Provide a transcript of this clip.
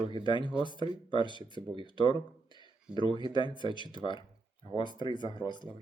Другий день гострий, перший це був вівторок, другий день це четвер. Гострий, загрозливий.